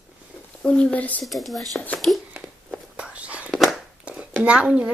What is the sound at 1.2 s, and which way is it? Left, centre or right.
Speech, centre.